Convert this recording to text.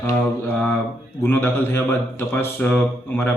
આ ગુનો દાખલ થયા બાદ તપાસ અમારા.